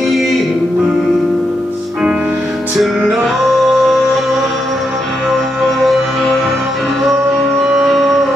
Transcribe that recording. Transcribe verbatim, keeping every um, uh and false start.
Needs to know.